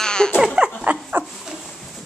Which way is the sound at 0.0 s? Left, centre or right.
Centre.